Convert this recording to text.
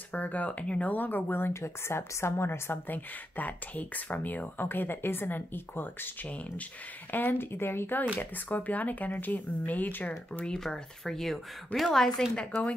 Virgo, and you're no longer willing to accept someone or something that takes from you, okay, that isn't an equal exchange. And there you go, you get the Scorpionic energy, major rebirth for you, realizing that going